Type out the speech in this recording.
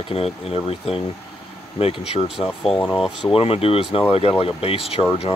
Checking it and everything, making sure it's not falling off. So what I'm going to do is, now that I got like a base charge on